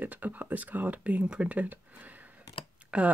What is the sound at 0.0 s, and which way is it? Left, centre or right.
Speech, right.